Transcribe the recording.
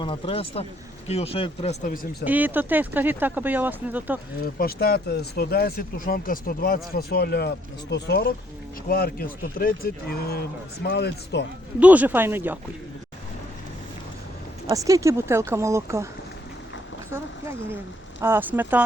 На 300, такий ошейок 380. І то те, скажіть так, аби я вас не до того. Паштет 110, тушонка 120, фасоля 140, шкварки 130 і смалець 100. Дуже файно дякую. А скільки бутилка молока? 45 гривень. А сметана?